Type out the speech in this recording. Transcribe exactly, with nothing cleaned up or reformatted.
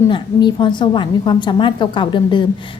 น่ะมีพรสวรรค์มีความสามารถเก่าๆเดิมๆ